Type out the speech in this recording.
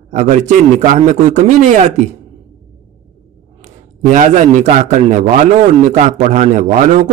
अगरचे निकाह में कोई कमी नहीं आती। लिहाजा निकाह करने वालों और निकाह पढ़ाने वालों को।